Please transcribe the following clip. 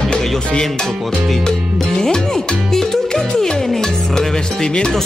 Que yo siento por ti. Nene, ¿y tú qué tienes? Revestimiento.